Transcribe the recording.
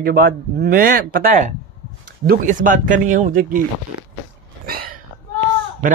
के बाद मैं, पता है दुख इस बात का नहीं है मुझे कि।